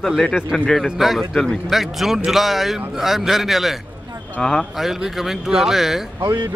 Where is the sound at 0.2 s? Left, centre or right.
Centre.